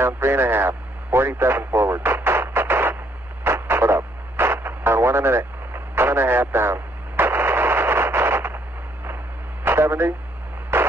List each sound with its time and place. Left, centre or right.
0.0 s speech: right
3.4 s radio: right
10.7 s a sound: right